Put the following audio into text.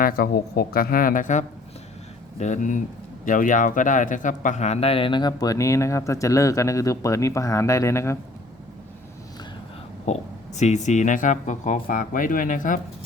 5 กับ 6 6 กับ 5 นะครับ เดินยาวๆก็ได้นะครับ ประหารได้เลยนะครับ เปิดนี้นะครับ ถ้าจะเลิกกันนะคือเปิดนี้ประหารได้เลยนะครับ 6 4 4 นะครับ ก็ขอฝากไว้ด้วยนะครับ